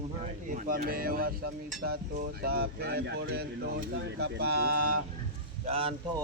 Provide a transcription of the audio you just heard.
Khippameva samijjhatu, sabbe pūrentu saṅkappā, cando